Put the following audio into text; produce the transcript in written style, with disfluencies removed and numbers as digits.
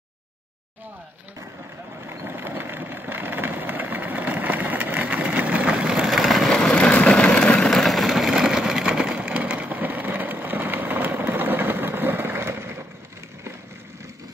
(no speech)